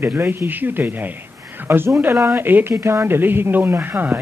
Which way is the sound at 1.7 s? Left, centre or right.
Right.